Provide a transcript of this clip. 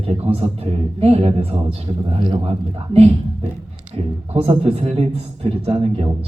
콘서트 관련해서 질문을 하려고 합니다. 네. 네, 그 콘서트 setlist를 짜는 게 엄청.